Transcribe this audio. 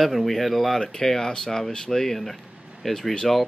We had a lot of chaos, obviously, and as a result,